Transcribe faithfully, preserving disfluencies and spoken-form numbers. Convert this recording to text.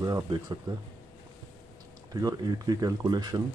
आप देख सकते हैं, ठीक है। और एट की कैलकुलेशन।